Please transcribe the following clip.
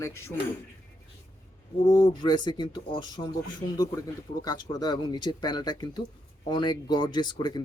অনেক সুন্দর, পুরো ড্রেসে কিন্তু অসম্ভব সুন্দর করে কিন্তু পুরো কাজ করে দেওয়া এবং নিচের প্যানেলটা কিন্তু অনেক গর্জিয়াস করে কিন্তু।